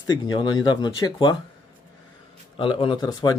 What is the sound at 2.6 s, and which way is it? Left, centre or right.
Speech, left.